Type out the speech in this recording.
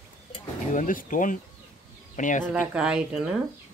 இது வந்து ஸ்டோன் பணியார நல்லா காயிட்டுன்னு.